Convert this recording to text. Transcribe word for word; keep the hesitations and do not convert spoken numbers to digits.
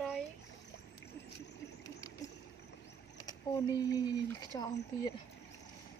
អូនេះខ្យងទៀត។